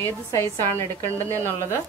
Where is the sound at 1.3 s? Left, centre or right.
Right.